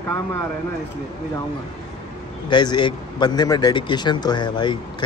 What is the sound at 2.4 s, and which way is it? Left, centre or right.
A man's voice, centre.